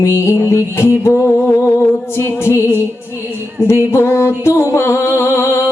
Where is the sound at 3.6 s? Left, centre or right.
Left.